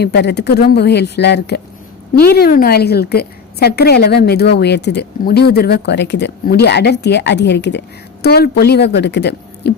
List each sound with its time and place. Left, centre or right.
0.0 s a woman's voice: left